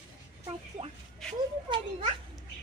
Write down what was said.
ପାଚିଆ। ସେଇଠି ପଡ଼ିବା।